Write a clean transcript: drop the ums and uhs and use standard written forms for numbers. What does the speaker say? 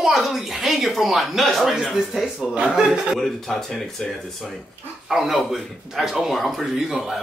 Omar's literally hanging from my nuts right now. That was just distasteful. What did the Titanic say as it sank? I don't know, but actually, Omar, I'm pretty sure he's gonna laugh.